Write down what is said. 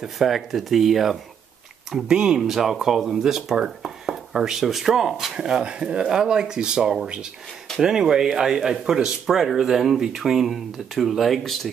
The fact that the beams, I'll call them this part, are so strong. I like these sawhorses. But anyway, I put a spreader then between the two legs to